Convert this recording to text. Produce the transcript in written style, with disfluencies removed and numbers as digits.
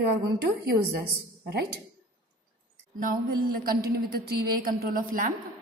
You are going to use this, right? Now we'll continue with the three-way control of lamp.